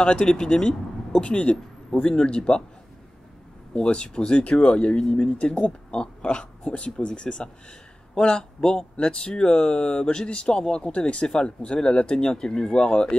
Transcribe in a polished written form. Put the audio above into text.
Arrêté l'épidémie? Aucune idée. Ovide ne le dit pas. On va supposer qu'il y a eu une immunité de groupe. Hein. Voilà, on va supposer que c'est ça. Voilà, bon, là-dessus, j'ai des histoires à vous raconter avec Céphale. Vous savez, l'Athénien qui est venu voir. Et